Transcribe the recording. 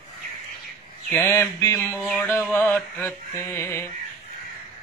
ڪنهن به موڙ واٽ تي.